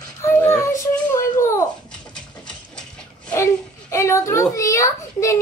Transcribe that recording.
¡Ay, eso es nuevo! El otro día de